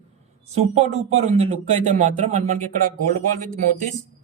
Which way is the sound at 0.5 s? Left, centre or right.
Right.